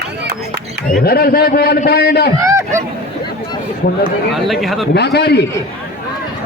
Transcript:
Runners up 1 point. आणलं की हातात. Waghari.